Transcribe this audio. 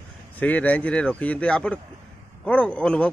ସେଇ ରେଞ୍ଜରେ ରଖିଛନ୍ତି। ଆପଣ କ'ଣ ଅନୁଭବ?